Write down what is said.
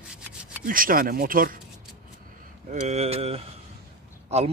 3 tane motor.